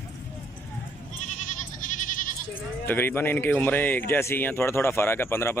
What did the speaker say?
तकरीबन इनकी उम्रें एक जैसी हैं, थोड़ा थोड़ा फ़र्क है, 15।